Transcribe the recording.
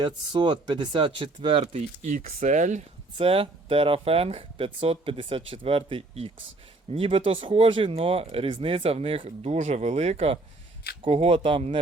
554 XL, це Terrafeng 554 X. Нібито схожі, але різниця в них дуже велика. Кого там не